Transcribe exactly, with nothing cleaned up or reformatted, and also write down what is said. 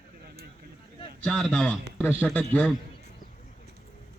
चार धावा. षटक घेऊन.